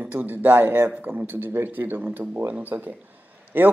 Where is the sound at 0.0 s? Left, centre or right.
Right.